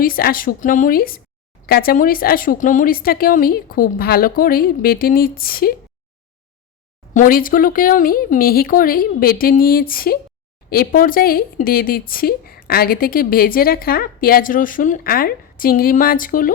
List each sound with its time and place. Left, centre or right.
0.0 s speech: left
7.1 s speech: left